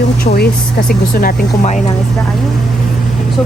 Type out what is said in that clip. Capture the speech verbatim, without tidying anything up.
Yung choice kasi gusto natin kumain ng isda. Ayun. So,